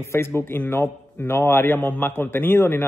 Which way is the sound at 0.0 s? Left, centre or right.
Left.